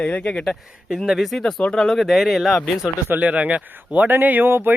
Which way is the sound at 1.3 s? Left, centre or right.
Centre.